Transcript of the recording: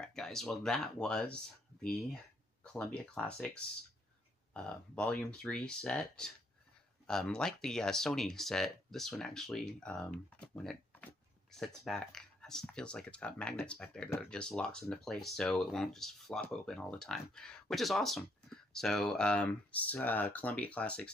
Alright guys, well that was the Columbia Classics Volume 3 set. Like the Sony set, this one actually, when it sits back, feels like it's got magnets back there that it just locks into place so it won't just flop open all the time, which is awesome. So Columbia Classics.